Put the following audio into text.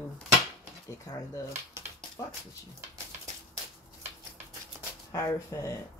It kind of fucks with you. Hierophant.